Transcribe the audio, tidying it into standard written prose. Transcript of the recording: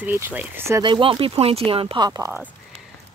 Of each leaf, so they won't be pointy on pawpaws.